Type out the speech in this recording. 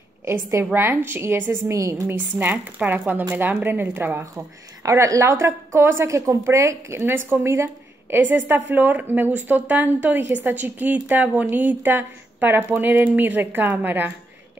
Ranch, y ese es mi snack para cuando me da hambre en el trabajo. Ahora, la otra cosa que compré, que no es comida, es esta flor. Me gustó tanto, dije, está chiquita, bonita, para poner en mi recámara.